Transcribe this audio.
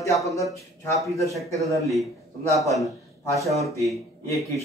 आपण जर छाप ही जर शक्यता धरली, समजा आपण फाशावरती एक ही.